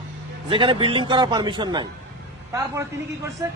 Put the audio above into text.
যেখানে বিল্ডিং করার পারমিশন নাই। তারপরে তিনি কি করছে?